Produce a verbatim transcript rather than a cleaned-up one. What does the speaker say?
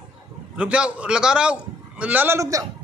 रुक जाओ, लगा रहा हूँ लाला, रुक जाओ।